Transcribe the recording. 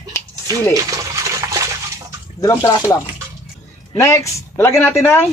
Sili. Dalawang piraso lang. Next, lalagyan natin ng